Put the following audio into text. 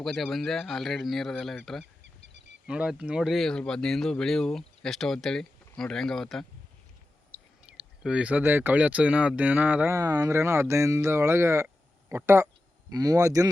ಬಂದೆ, ಆಲ್ರೆಡಿ ನೀರದೆಲ್ಲ ಇಟ್ರೆ. ನೋಡಿರಿ, ಸ್ವಲ್ಪ 15 ಬೆಳೆವು ಎಷ್ಟು ಅವತ್ತೇಳಿ ನೋಡ್ರಿ ಹೆಂಗೆ ಅವತ್ತ. ಈ ಸದ್ಯ ಕವಳಿ ಹಚ್ಚೋ ದಿನ 15 ದಿನ ಅದ. ಅಂದ್ರೇನು 15 ಒಳಗೆ ಒಟ್ಟು 30 ದಿನ.